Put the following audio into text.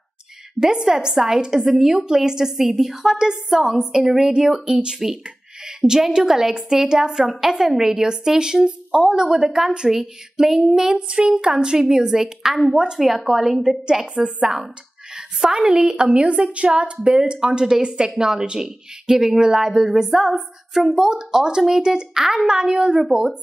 This website is a new place to see the hottest songs in radio each week. Gentoo collects data from FM radio stations all over the country playing mainstream country music and what we are calling the Texas sound. Finally, a music chart built on today's technology, giving reliable results from both automated and manual reports.